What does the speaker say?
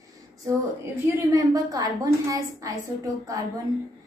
So if you remember, carbon has isotope carbon.